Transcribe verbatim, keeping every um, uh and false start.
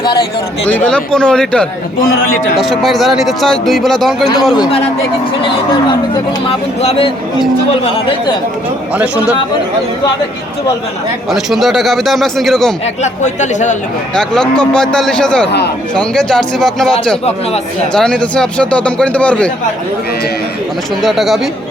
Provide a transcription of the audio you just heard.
দুই বেলা পনেরো লিটার। পনেরো লিটার। দর্শক ভাই যারা নিতে চায় দুই বেলা দহন করে নিতে পারবে। বেলা দেখি শুনে নিতে পারবে, যে কোনো মা বোন ধোয়াবে কিচ্ছু বলবে না, দেখছেন? অনেক সুন্দর। মা বোন ধোয়াবে কিচ্ছু বলবে না। অনেক সুন্দর একটা গাভী। দাম রাখছেন কিরকম? এক লাখ পঁয়তাল্লিশ হাজার নেবো। এক লক্ষ পঁয়তাল্লিশ হাজার, সঙ্গে জার্সি বকনা বাচ্চা। বকনা বাচ্চা। যারা নিতে চায় আপনার দরদাম করে নিতে পারবে। অনেক সুন্দর একটা গাভী।